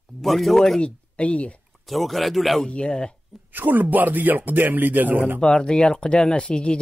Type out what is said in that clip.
من الوالد. اييه. تا هو كان عنده العود. اييه. شكون البارديه القدام اللي دازوا هنا؟ البارديه القدام سيدي.